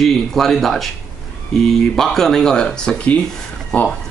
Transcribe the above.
De claridade. E bacana, hein, galera? Isso aqui, ó.